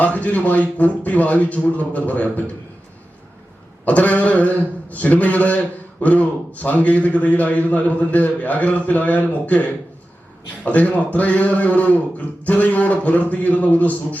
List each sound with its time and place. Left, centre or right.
0.0 s a man's voice: left
3.8 s a man's voice: left